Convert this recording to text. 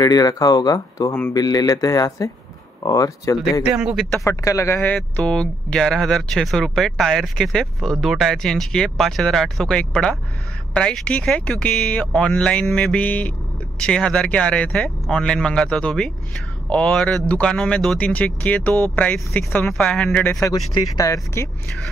Ready रखा होगा, तो हम बिल ले लेते हैं यहाँ से और चलते हैं। देखते हैं हमको कितना फटका लगा है। तो 11,600 रुपये टायर्स के, सिर्फ दो टायर चेंज किए, 5,800 का एक पड़ा। प्राइस ठीक है क्योंकि ऑनलाइन में भी 6,000 के आ रहे थे, ऑनलाइन मंगाता तो भी, और दुकानों में 2-3 चेक किए तो प्राइस 6,500 ऐसा कुछ थी इस टायर्स की।